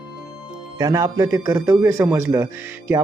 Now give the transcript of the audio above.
त्यांना आपलं ते कर्तव्य समजलं की.